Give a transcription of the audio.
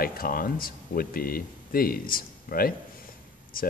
Icons would be these, right? So